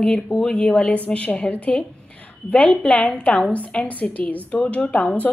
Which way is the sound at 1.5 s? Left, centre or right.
Left.